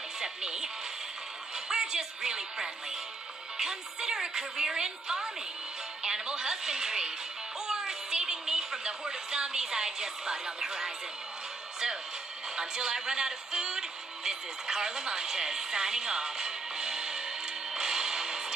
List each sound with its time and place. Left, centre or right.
0.2 s speech: right
1.7 s a woman's voice: right
7.6 s music: right
12.5 s speech: right
17.7 s music: right